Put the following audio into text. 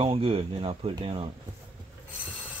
Going good. Then I'll put it down on it.